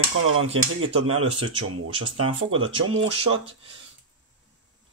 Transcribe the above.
Kanalanként higítod, mert először csomós. Aztán fogod a csomósat,